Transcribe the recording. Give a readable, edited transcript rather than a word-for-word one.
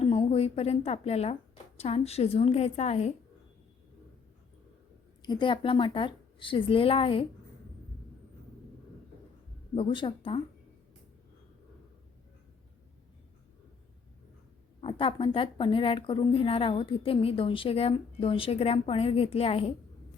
मऊ होईपर्यंत आपल्याला छान शिजवून घ्यायचा आहे. इथे आपला मटार शिजलेला आहे, बघू शकता. आता आपण त्यात पनीर ॲड करून घेणार आहोत. इथे मी 200 ग्रॅम पनीर घेतले आहे.